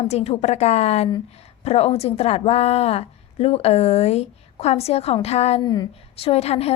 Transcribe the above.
จริงทุกประการ พระองค์จึงตรัสว่า ลูกเอ๋ย ความเชื่อของท่านช่วยท่านให้